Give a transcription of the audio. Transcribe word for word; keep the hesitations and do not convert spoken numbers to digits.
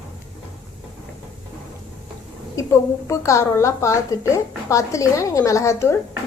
இப்போ உப்பு காரம்லாம் பார்த்துட்டு பத்தலைன்னா நீங்கள் மிளகாத்தூள்.